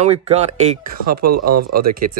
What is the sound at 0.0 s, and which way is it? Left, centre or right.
Speech, right.